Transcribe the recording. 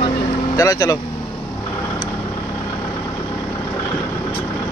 चलो चलो।